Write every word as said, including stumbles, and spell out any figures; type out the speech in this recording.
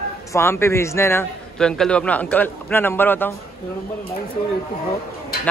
Farm पे भेजना है ना तो अंकल तो अपना अंकल अपना नंबर बताओ। मेरा number nine seven eight two four.